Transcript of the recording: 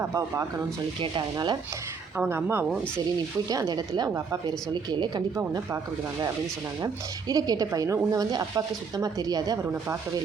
அப்பாவை பார்க்கணும்னு சொல்லி கேட்டேன். அதனால் அவங்க அம்மாவும் சரி நீ போயிட்டு அந்த இடத்துல உங்கள் அப்பா பேரை சொல்லி கேளு, கண்டிப்பாக உன்னை பார்க்க விடுவாங்க அப்படின்னு சொன்னாங்க. இதை கேட்ட பையனும் உன்னை வந்து அப்பாவுக்கு சுத்தமாக தெரியாது, அவர் உன்னை பார்க்கவே.